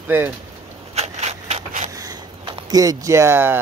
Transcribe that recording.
Good job.